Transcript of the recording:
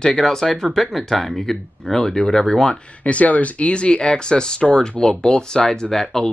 Take it outside for picnic time. You could really do whatever you want. You see how there's easy access storage below both sides of that.